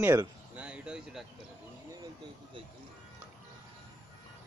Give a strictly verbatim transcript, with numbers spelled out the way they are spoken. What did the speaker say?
না, এটা হইছে ডাক্তার, ইঞ্জিনিয়ার হইতে হইতে যাইতাম।